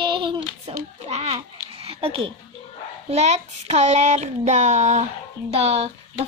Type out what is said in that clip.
So bad. Okay, let's color the.